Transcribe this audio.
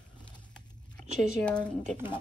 Chase Young, David.